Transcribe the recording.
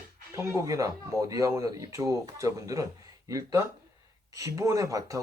편곡이나 뭐 니아모니아 입초보자분들은 일단 기본의 바탕.